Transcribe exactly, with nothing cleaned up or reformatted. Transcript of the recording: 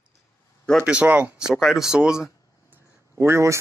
Oi pessoal, sou Cairo Souza. Hoje eu vou